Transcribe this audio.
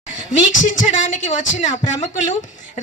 వీక్షించడానికి వచ్చిన ప్రముఖులు.